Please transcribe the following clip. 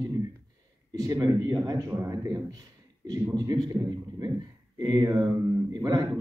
Continue. Et si elle m'avait dit arrête, j'aurais arrêté. Hein. Et j'ai continué parce qu'elle m'a dit de continuer. Et voilà. Et donc,